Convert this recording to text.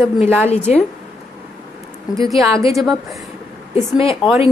मिला लीजिए, क्योंकि आगे जब आप इसमें और।